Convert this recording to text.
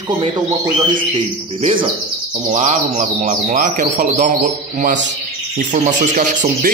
Comenta alguma coisa a respeito, beleza? Vamos lá, vamos lá, vamos lá, vamos lá. Quero dar umas informações que eu acho que são bem